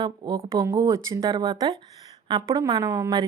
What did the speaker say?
ఒక పొంగు వచ్చిన తర్వాత అప్పుడు మనం మరి.